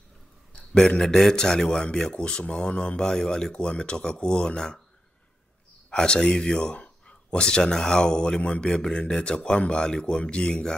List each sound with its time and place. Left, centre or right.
0.5 s speech: centre
5.9 s speech: centre